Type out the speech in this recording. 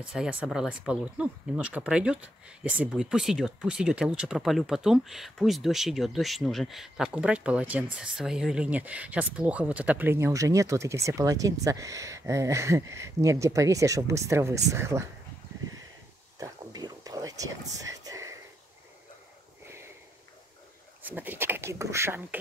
А я собралась полоть. Ну, немножко пройдет, если будет. Пусть идет, пусть идет. Я лучше прополю потом. Пусть дождь идет, дождь нужен. Так, убрать полотенце свое или нет? Сейчас плохо, вот отопления уже нет. Вот эти все полотенца негде повесить, чтобы быстро высохло. Так, уберу полотенце. Смотрите, какие грушанки.